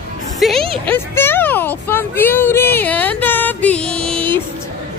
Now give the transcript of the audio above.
See, it's Belle from Beauty and the Beast.